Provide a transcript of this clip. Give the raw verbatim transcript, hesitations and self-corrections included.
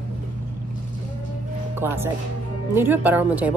Classic. And they do have butter on the table.